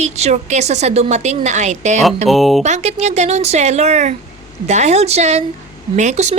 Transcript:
Picture kesa sa dumating na item. Uh-oh. Bakit nga ganun, seller? Dahil dyan, mekos.